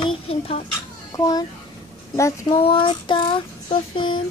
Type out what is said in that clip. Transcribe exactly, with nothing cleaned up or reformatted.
And popcorn. That's more stuff for food.